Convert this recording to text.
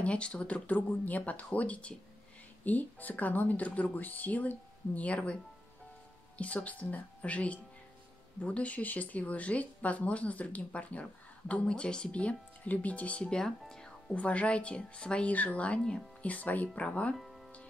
Понять, что вы друг другу не подходите, и сэкономить друг другу силы, нервы и, собственно, жизнь. Будущую счастливую жизнь, возможно, с другим партнером. Думайте о себе, любите себя, уважайте свои желания и свои права.